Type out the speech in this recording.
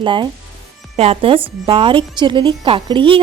आहे. त्यातच बारीक चिरलेली काकडीही.